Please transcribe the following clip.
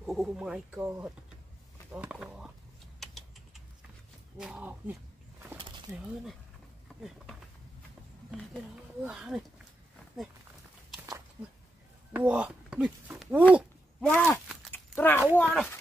Oh my God. ដល់កវ៉ាវនេះនេះនេះនេះនេះនេះវ៉ានេះអូវ៉ាត្រាវ៉ា។